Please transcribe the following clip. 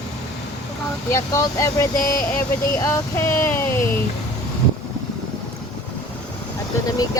Yakult every day, every day, okay. Ato na mi.